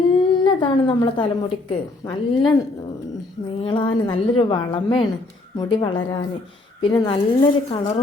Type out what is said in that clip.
നല്ലതാണ് നമ്മളെ തലമുടിക്ക്, നല്ല നീളാൻ നല്ലൊരു വളമയാണ് മുടി വളരാൻ. പിന്നെ നല്ലൊരു കളറും.